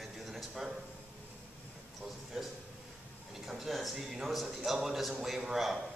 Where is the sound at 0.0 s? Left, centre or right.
Centre.